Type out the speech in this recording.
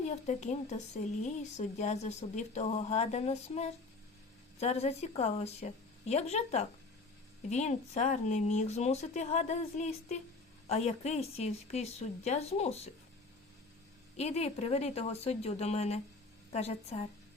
Я в такім-то селі, суддя засудив того гада на смерть. Цар зацікавився, як же так? Він, цар, не міг змусити гада злізти, а який сільський суддя змусив? Іди, приведи того суддю до мене, каже цар.